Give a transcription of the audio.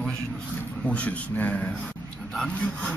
美味しいですね。美味しいですね。弾力。